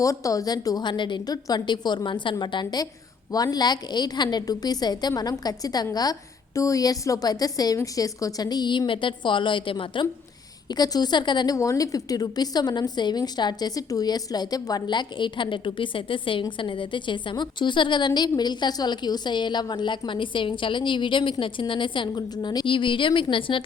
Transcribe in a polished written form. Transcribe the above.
4200 into 24 months అనమాట. అంటే 1,00,800 rupees అయితే మనం ఖచ్చితంగా 2 ఇయర్స్ లోపు అయితే సేవింగ్స్ చేసుకోవచ్చండి, ఈ మెథడ్ ఫాలో అయితే మాత్రం. ఇక చూసారు కదండి, ఓన్లీ 50 రూపీస్తో మనం సేవింగ్ స్టార్ట్ చేసి 2 ఇయర్స్లో అయితే 1,00,800 రూపీస్ అయితే సేవింగ్స్ అనేది అయితే చేసాము. చూసారు కదండి, మిడిల్ క్లాస్ వాళ్ళకి యూస్ అయ్యేలా 1 lakh money saving challenge. ఈ వీడియో మీకు నచ్చిందనేసి అనుకుంటున్నాను. ఈ వీడియో మీకు నచ్చినట్లు.